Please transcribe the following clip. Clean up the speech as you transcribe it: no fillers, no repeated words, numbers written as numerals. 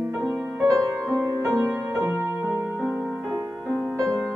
(no speech)